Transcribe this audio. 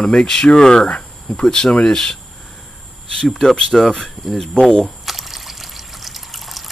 To make sure we put some of this souped up stuff in his bowl.